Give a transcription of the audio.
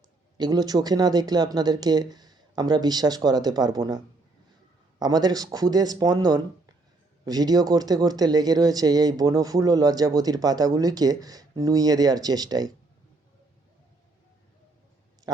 এগুলো চোখে না দেখলে আপনাদেরকে আমরা বিশ্বাস করাতে পারবো না। আমাদের খুদে স্পন্দন ভিডিও করতে করতে লেগে রয়েছে এই বনফুল ও লজ্জাবতীর পাতাগুলিকে নুইয়ে দেওয়ার চেষ্টায়।